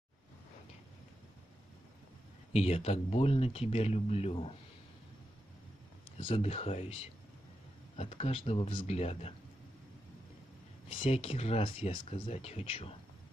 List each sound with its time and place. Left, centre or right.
2.5 s speech: centre
6.0 s speech: centre
10.9 s speech: centre